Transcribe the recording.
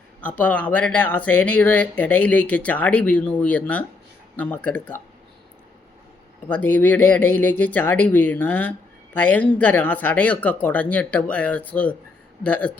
അപ്പോൾ അവരുടെ ആ സേനയുടെ ഇടയിലേക്ക് ചാടി വീണു എന്ന് നമുക്കെടുക്കാം. അപ്പോൾ ദേവിയുടെ ഇടയിലേക്ക് ചാടി വീണ് ഭയങ്കര ആ സടയൊക്കെ കുടഞ്ഞിട്ട്.